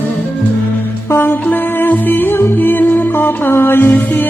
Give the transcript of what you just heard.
ฟังเพลงเสียงพิณก็ไปเสีย